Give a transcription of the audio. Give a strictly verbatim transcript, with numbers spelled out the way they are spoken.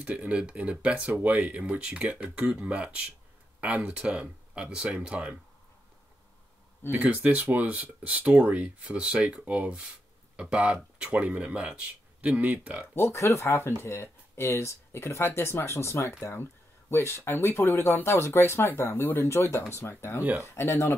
It in a in a better way in which you get a good match and the turn at the same time. Mm. Because this was a story for the sake of a bad twenty minute match. You didn't need that. What could have happened here is they could have had this match on SmackDown, which, and we probably would have gone, that was a great SmackDown. We would have enjoyed that on SmackDown. Yeah. And then on a